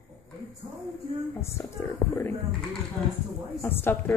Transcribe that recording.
I told you, I'll stop the recording. nothing round here goes to waste. I'll stop the